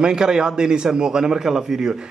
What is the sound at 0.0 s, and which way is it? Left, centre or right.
Speech, centre.